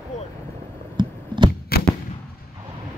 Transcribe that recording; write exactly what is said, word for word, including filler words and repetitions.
Court.